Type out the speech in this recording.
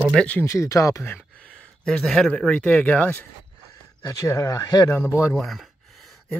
A little bit so you can see the top of him. There's the head of it right there, guys. That's your head on the bloodworm. It